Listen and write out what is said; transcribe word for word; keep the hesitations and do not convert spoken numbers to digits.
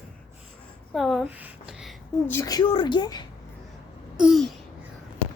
Tamam. Çıkıyor ge. İyi.